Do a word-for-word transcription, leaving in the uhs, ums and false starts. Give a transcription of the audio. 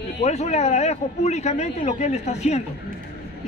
Y por eso le agradezco públicamente lo que él está haciendo.